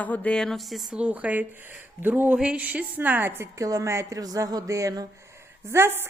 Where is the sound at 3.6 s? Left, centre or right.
Right.